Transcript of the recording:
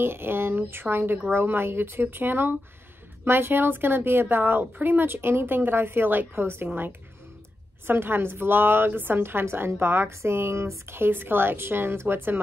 In trying to grow my YouTube channel. My channel is going to be about pretty much anything that I feel like posting, like sometimes vlogs, sometimes unboxings, case collections, what's in